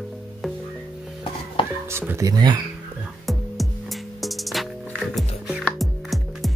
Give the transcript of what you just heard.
Seperti ini ya.